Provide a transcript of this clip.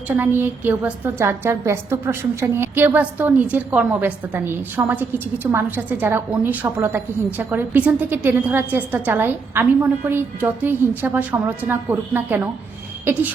নিয়ে, কেউ ব্যস্ত যার যার ব্যস্ত প্রশংসা নিয়ে, কেউ ব্যস্ত নিজের কর্মব্যস্ততা নিয়ে। সমাজে কিছু কিছু মানুষ আছে যারা অন্যের সফলতাকে হিংসা করে, পিছন থেকে টেনে ধরার চেষ্টা চালায়। আমি মনে করি যতই হিংসা বা সমালোচনা করুক না কেন, এটি